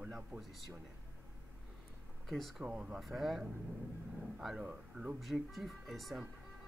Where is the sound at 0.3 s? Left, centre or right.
Right.